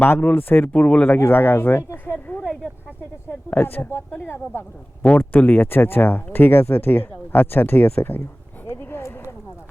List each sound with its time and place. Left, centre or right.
0.0 s speech: left
0.7 s speech: centre
1.0 s speech: left
2.0 s a sound: left
3.5 s speech: left
5.0 s speech: left
8.6 s a sound: left